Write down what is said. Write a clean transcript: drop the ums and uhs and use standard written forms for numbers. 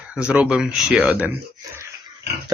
Зробимо ще один.